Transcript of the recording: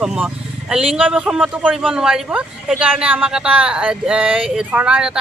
লিংগ বৈষম্যটো কৰিব নোৱাৰিব। সেইকাৰণে আমাক এটা ধৰ্ণাৰ এটা।